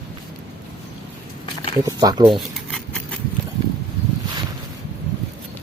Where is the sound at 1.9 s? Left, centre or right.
Centre.